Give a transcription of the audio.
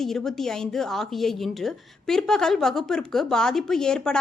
25 ஆகிய இன்று பிற்பகல் வகுப்பிற்கு பாதிப்பு ஏற்பட.